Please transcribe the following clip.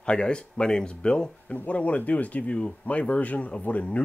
Hi guys, my name's Bill, and what I want to do is give you my version of what a